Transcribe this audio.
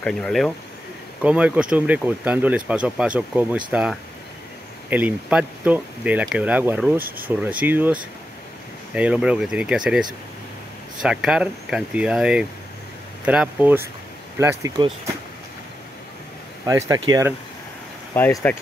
Cañaveralejo. Como de costumbre, contándoles paso a paso cómo está el impacto de la quebrada Guarrús, sus residuos. Y ahí el hombre lo que tiene que hacer es sacar cantidad de trapos, plásticos, para estaquear.